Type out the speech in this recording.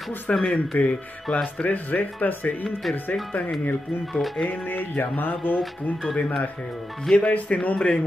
Justamente, las tres rectas se intersectan en el punto N llamado punto de Nagel. Lleva este nombre en